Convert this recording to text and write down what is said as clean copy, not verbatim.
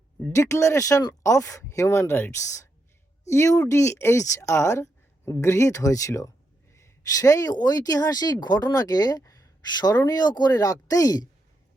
Declaration of Human Rights UDHR গৃহীত হয়েছিল। সেই ঐতিহাসিক ঘটনাকে স্মরণীয় করে রাখতেই।